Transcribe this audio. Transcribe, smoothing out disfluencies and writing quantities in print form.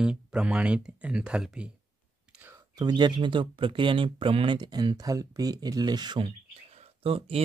પ્રમાણિત એન્થાલ્પી. તો વિદ્યાર્થી મિત્રો, પ્રક્રિયાની પ્રમાણિત એન્થાલ્પી એટલે શું? તો એ